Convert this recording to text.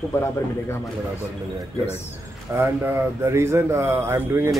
बराबर मिलेगा हमारे। बराबर मिलेगा, correct. And the reason I am doing in